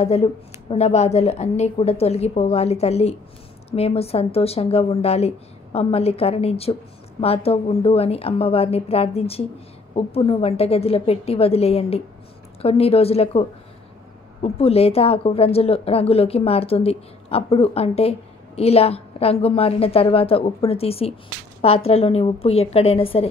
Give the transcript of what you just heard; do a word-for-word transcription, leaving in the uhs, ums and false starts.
బాధలు, రుణ బాధలు అన్నీ కూడా తొలగిపోవాలి తల్లి. మేము సంతోషంగా ఉండాలి, మమ్మల్ని కరుణించు, మాతో ఉండు అని అమ్మవారిని ప్రార్థించి ఉప్పును వంటగదిలో పెట్టి వదిలేయండి. కొన్ని రోజులకు ఉప్పు లేత ఆకు రంగులో రంగులోకి మారుతుంది. అప్పుడు అంటే ఇలా రంగు మారిన తర్వాత ఉప్పును తీసి పాత్రలోని ఉప్పు ఎక్కడైనా సరే.